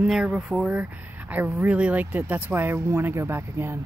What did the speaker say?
There before. I really liked it. That's why I want to go back again.